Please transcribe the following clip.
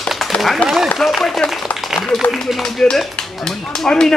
हामी सबै हाम्रो बहिनीको नाउँ के अरे? अमिना।